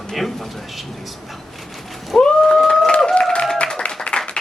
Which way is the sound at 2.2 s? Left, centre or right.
Centre.